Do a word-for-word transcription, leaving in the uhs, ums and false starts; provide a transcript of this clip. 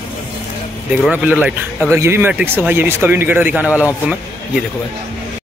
देख रहे हो ना पिलर लाइट। अगर ये भी मैट्रिक्स है भाई, ये भी इसका भी इंडिकेटर दिखाने वाला हूँ आपको मैं। ये देखो भाई।